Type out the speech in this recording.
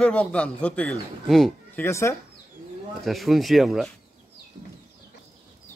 বগদান ধরতে গেলে। ঠিক আছে। আচ্ছা, শুনছি আমরা।